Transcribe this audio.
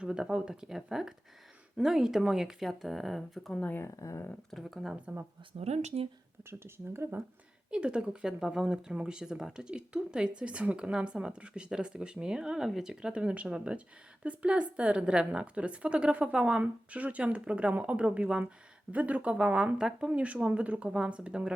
Żeby dawały taki efekt. No i te moje kwiaty wykonaję, które wykonałam sama własnoręcznie. Patrzę, czy się nagrywa. I do tego kwiat bawełny, który mogliście zobaczyć. I tutaj coś, co wykonałam sama, troszkę się teraz tego śmieję, ale wiecie, kreatywny trzeba być. To jest plaster drewna, który sfotografowałam, przerzuciłam do programu, obrobiłam, wydrukowałam, tak, pomniejszyłam, wydrukowałam sobie tą